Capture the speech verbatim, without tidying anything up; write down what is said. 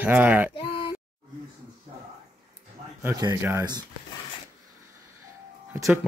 All right. Okay, guys. I took